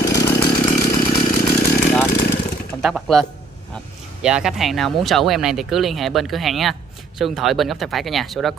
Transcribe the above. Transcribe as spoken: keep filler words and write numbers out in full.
Rồi, công tắc bật lên. Đó. Và khách hàng nào muốn sở hữu em này thì cứ liên hệ bên cửa hàng nha. Số điện thoại bên góc tay phải cả nhà, số đó.